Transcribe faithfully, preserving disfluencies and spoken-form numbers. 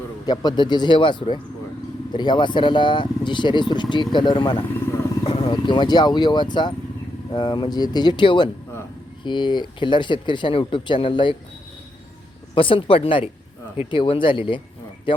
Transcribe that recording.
त्या पद्धतीचं हे वासरू आहे. होय. तर ह्या वासराला जी शरीरसृष्टी, कलर म्हणा किंवा जी अवयवाचा अं, म्हणजे त्याची ठेवण हां ही खिल्लार शेतकरी शान यूट्यूब चॅनलला एक पसंत पडणारी ही ठेवण झालेली आहे. त्या.